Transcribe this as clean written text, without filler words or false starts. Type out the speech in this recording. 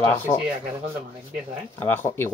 Abajo, Sí, aquí hace falta una limpieza, ¿eh? Abajo igual.